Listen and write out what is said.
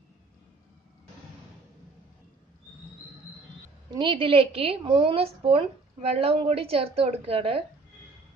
ഇനി ഇതിലേക്ക് 3 സ്പൂൺ വെള്ളവും കൂടി ചേർത്ത് കൊടുക്കുകയാണ്.